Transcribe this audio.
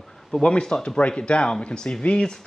But when we start to break it down, we can see these